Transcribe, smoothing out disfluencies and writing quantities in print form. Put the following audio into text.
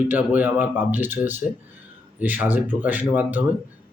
দুইটা বই আমার পাবলিশড হয়েছে এই সাজীব প্রকাশনের মাধ্যমে।